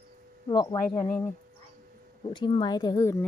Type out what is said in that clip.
เลาะไว้แถวนี้นี่ ปุทิ่มไว้แถวหื่น